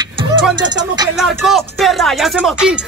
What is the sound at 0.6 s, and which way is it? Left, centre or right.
Music, centre.